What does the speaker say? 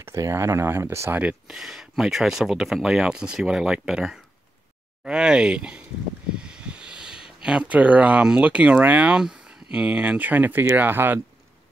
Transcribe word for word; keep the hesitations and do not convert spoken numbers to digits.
There, I don't know, I haven't decided. Might try several different layouts and see what I like better. Right. After um, looking around and trying to figure out how